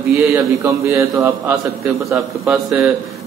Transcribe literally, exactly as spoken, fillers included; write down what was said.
B ए या B com भी है तो आप आ सकते हो। बस आपके पास।